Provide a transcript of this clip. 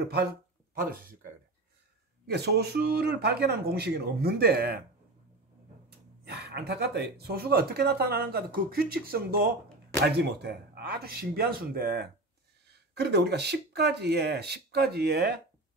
받을 수 있을까요? 그래. 그러니까 소수를 발견하는 공식은 없는데, 야, 안타깝다. 소수가 어떻게 나타나는가 그 규칙성도 알지 못해. 아주 신비한 수인데. 그런데 우리가 10가지의